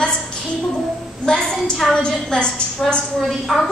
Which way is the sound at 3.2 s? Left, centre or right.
Centre.